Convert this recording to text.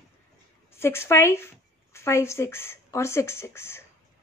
6 5, 5 6 और 6 6।